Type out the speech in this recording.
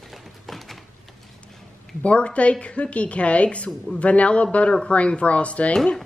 Birthday cookie cakes, vanilla buttercream frosting.